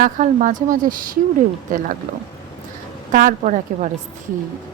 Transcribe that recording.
রাখাল মাঝে মাঝে শিউরে উঠতে লাগলো, তারপর একেবারে স্থির।